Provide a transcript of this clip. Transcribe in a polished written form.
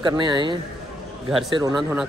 करने आए हैं, घर से रोना धोना।